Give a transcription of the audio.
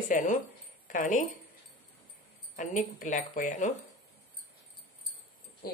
చేశాను, కానీ అన్నీ కుట్టలేకపోయాను.